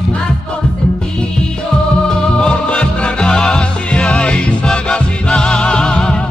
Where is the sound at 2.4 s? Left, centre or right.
Left.